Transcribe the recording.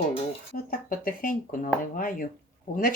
Отак потихеньку наливаю.